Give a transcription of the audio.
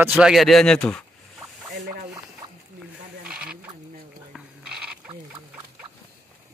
Lagi hadiahnya tuh.